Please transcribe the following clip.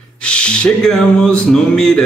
Chegamos no Mirante.